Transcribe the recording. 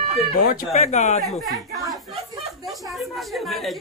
Bote pegado, meu filho. Francisco, deixasse me chamar de